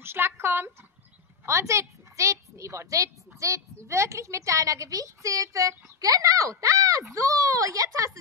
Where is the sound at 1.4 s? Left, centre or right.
Right.